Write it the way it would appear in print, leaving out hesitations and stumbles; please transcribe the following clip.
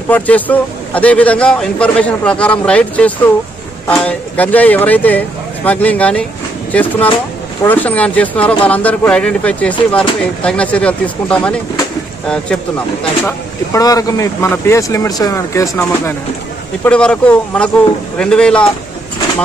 ఏర్పాటు చేస్తూ, అదేవిధంగా ఇన్ఫర్మేషన్ ప్రకారం రైడ్ చేస్తూ గంజాయి ఎవరైతే స్మగ్లింగ్ కానీ చేస్తున్నారో, ప్రొడక్షన్ కానీ చేస్తున్నారో వాళ్ళందరినీ కూడా ఐడెంటిఫై చేసి వారిపై తగిన చర్యలు తీసుకుంటామని చెప్తున్నాము. Thanks. ఇప్పటి వరకు మీ మన పిఎస్ లిమిట్స్ ఏమైనా కేసు నమోదైనా? ఇప్పటి వరకు మనకు 2000.